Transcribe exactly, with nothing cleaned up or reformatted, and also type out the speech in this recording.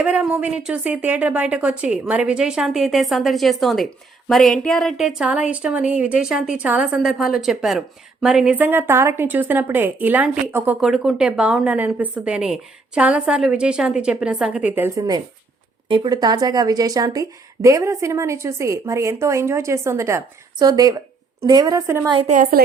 దేవర మూవీని చూసి థియేటర్ బయటకు వచ్చి మరి విజయశాంతి అయితే సందడి చేస్తోంది. మరి ఎన్టీఆర్ అంటే చాలా ఇష్టమని విజయశాంతి చాలా సందర్భాల్లో చెప్పారు. మరి నిజంగా తారక్ని చూసినప్పుడే ఇలాంటి ఒక కొడుకుంటే బాగుండని అనిపిస్తుంది అని చాలాసార్లు విజయశాంతి చెప్పిన సంగతి తెలిసిందే. ఇప్పుడు తాజాగా విజయశాంతి దేవర సినిమాని చూసి మరి ఎంతో ఎంజాయ్ చేస్తోందట. సో దేవ దేవర సినిమా అయితే అసలు.